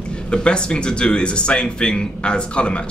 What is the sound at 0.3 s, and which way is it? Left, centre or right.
A man's voice, centre.